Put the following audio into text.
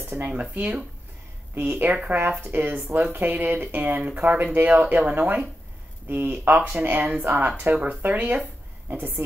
To name a few. The aircraft is located in Carbondale, Illinois. The auction ends on October 30th, and to see